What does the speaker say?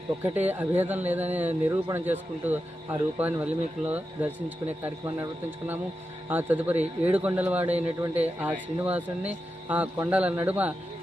ఒక్కటే అభేదం లేదని నిరూపణ చేసుకుంటూ ఆ రూపాన్ని వల్మీకిలో దర్శించుకునే కార్యక్రమాన్ని నిర్వర్తించుకున్నాము. ఆ తదుపరి ఏడు కొండల వాడైనటువంటి ఆ శ్రీనివాసుని ఆ కొండల నడుమ